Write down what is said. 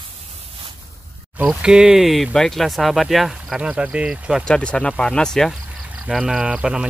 Oke, baiklah sahabat ya, karena tadi cuaca di sana panas ya, dan